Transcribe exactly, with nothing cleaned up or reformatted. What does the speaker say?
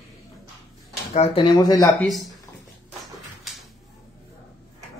Acá tenemos el lápiz.